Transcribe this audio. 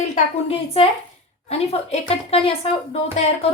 तेल टाकून घ्यायचं आहे आणि एका ठिकाणी असा डो तयार करून.